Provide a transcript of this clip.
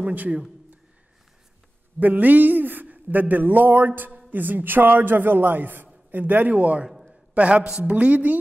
To you. Believe that the Lord is in charge of your life, and there you are, perhaps bleeding.